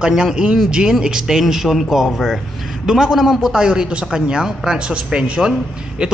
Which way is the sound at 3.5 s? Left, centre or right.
Centre.